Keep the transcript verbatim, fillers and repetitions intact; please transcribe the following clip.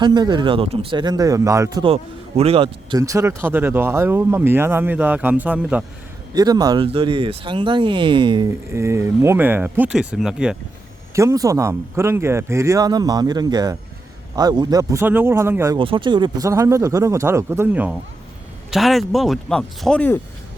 할매들이라도 좀 세련돼요. 말투도 우리가 전철을 타더라도 아유, 막 미안합니다, 감사합니다 이런 말들이 상당히 이 몸에 붙어 있습니다. 그게 겸손함 그런 게, 배려하는 마음 이런 게, 아, 내가 부산 욕을 하는 게 아니고 솔직히 우리 부산 할매들 그런 거 잘 없거든요. 잘해 뭐 막 소리.